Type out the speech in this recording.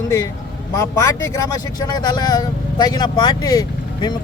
ఉంది. మా పార్టీ క్రమశిక్షణ తగిన పార్టీ మేము.